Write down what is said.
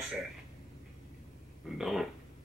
Don't.